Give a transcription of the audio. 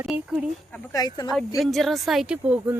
കൂടി അഡ്വഞ്ചറസ് ആയിട്ട് പോകുന്നു.